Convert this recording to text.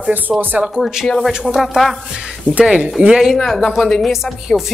A pessoa, se ela curtir, ela vai te contratar, entende? E aí na pandemia, sabe o que eu fiz?